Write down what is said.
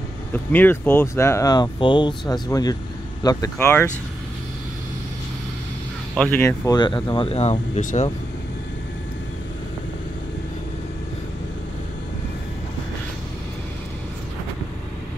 The mirror folds, that folds as when you lock the cars. Also, you can fold it yourself.